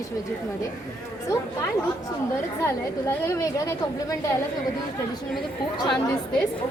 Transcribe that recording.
विश्वजितमध्ये. So काय look सुंदरच झालं आहे. तुला काही वेगळं काही कॉम्प्लिमेंट द्यायलाच नको, तू ट्रेडिशनलमध्ये खूप छान दिसतेस.